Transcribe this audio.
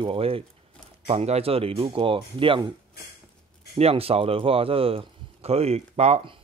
我会绑在这里。如果量少的话，这可以把。